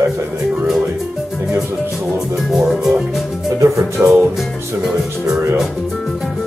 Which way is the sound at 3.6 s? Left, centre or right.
Right.